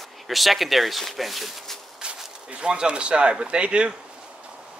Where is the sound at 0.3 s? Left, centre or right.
Centre.